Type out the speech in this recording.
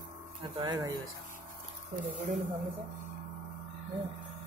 हाँ तो आएगा ही वैसा। वीडियो सामने से।